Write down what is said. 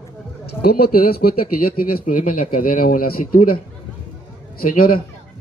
¿Cómo te das cuenta que ya tienes problema en la cadera o en la cintura? Señora.